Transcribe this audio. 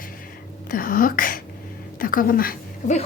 Так, така вона.